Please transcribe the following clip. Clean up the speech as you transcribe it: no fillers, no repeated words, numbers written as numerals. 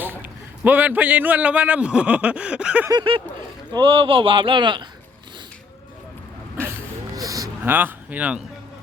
บ่แม่นพญายนวลเรามานำบ่ โอ้บ่บาปแล้วเนาะ เอาพี่น้อง